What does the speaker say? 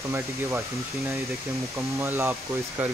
Automatic ये washing machine है। ये देखिए मुकम्मल आपको इसका।